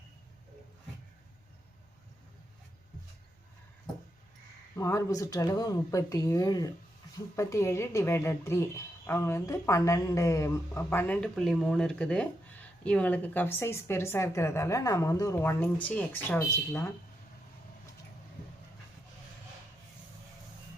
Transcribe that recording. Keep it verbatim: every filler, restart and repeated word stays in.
மார்பு சுற்றளவு முப்பத்தி ஏழு, முப்பத்தி ஏழு டிவைடட் த்ரீ. அவங்க வந்து பன்னெண்டு பன்னெண்டு புள்ளி மூணு இருக்குது. இவங்களுக்கு கப் சைஸ் பெருசாக இருக்கிறதால நாம் வந்து ஒரு one inch extra வச்சுக்கலாம்.